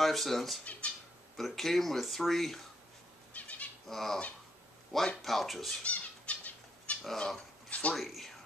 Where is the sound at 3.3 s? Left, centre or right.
Left.